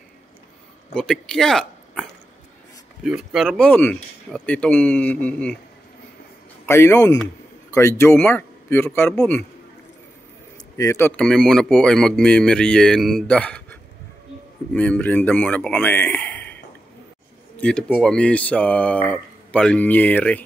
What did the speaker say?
Botikya. Pure carbon. At itong Kainon kay Jomar, pure carbon. Ito at kami muna po ay magmimerienda. Magmimerienda muna po kami. Dito po kami sa Palmiere.